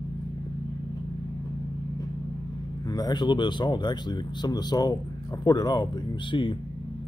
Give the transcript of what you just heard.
And actually, a little bit of salt. Actually, some of the salt, I poured it off, but you can see.